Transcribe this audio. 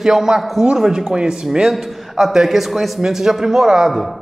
Que é uma curva de conhecimento até que esse conhecimento seja aprimorado.